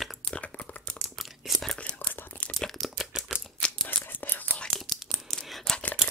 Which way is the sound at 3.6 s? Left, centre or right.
Centre.